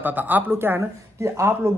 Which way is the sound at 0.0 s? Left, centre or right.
Right.